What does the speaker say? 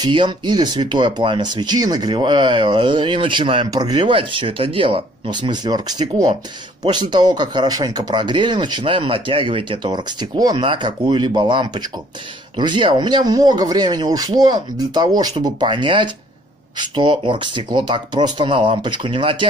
Фен или святое пламя свечи и нагреваем, и начинаем прогревать все это дело. Ну, в смысле оргстекло. После того, как хорошенько прогрели, начинаем натягивать это оргстекло на какую-либо лампочку. Друзья, у меня много времени ушло для того, чтобы понять, что оргстекло так просто на лампочку не натянешь.